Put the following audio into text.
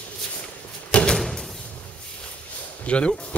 Jeannot.